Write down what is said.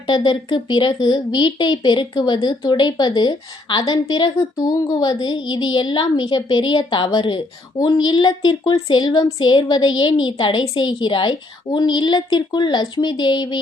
பட்டதற்கு பிறகு வீட்டை பெருக்குவது, துடைப்பது, அதன் பிறகு தூங்குவது, இது எல்லாம் மிக பெரிய தவறு. உன் இல்லத்திற்குள் செல்வம் சேர்வதையே நீ தடை செய்கிறாய். உன் இல்லத்திற்குள் லட்சுமி தேவி.